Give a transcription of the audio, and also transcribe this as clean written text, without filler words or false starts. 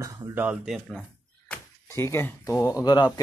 डालते हैं अपना, ठीक है। तो अगर आपके